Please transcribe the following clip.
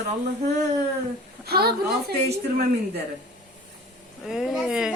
Allah'ım. Hala bu Alt değiştirme minderi.